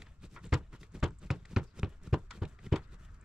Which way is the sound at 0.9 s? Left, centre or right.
Centre.